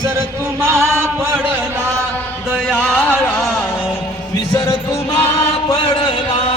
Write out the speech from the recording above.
विसर तुम्हा पडला दयाळा, विसर तुम्हा पडला.